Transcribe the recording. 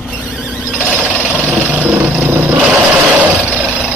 (no speech)